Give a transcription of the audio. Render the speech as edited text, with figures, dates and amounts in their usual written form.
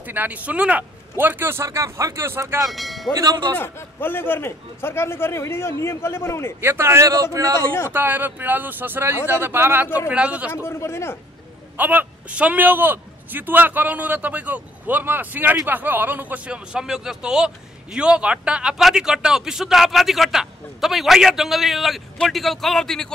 नानी सुन्नु न, वर्क्यो सरकार फर्क्यो सरकार, एकदम कसले गर्ने? सरकारले गर्ने होइन, यो नियम कसले बनाउने? यता आएर पिँडालु, उता आएर पिँडालु, ससुराली जाँदा 12 हातको पिँडालु जस्तो गर्नु पर्दैन। अब संयोग हो, चितुवा कराउनु र तपाईँको खोरमा सिँगारी बाख्रा हराउनुको संयोग जस्तो हो। यो घटना आपराधिक घटना हो, विशुद्ध आपराधिक घटना। तपाईँ वाहियात ढङ्गले यसलाई पोलिटिकल कलर दिने।